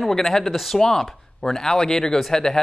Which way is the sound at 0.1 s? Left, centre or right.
Centre.